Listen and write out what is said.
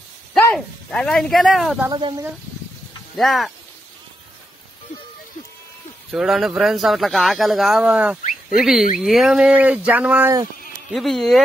చూడండి ఫ్రెండ్స్, అట్లా కాకలు కావా ఇవి. ఏమి జన్మ ఇవి.